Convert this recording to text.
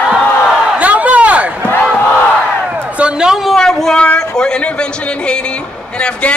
No more! So no more war or intervention in Haiti, in Afghanistan.